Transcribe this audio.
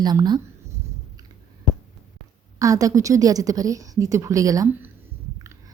না। আদা কুচিও দেওয়া যেতে পারে, দিতে ভুলে গেলাম।